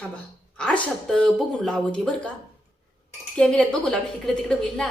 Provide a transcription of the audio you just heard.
थांबा, आरशात बघून लावते बरं का, कॅमेऱ्यात बघून लावले, इकडे तिकडे होईल ना.